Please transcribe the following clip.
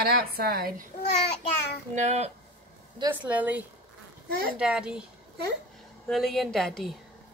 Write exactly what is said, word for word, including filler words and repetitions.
Outside. No, just Lily and Daddy. Huh? Lily and Daddy.